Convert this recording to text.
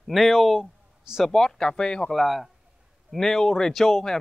Neo Sport Cà phê hoặc là Neo Retro hay là.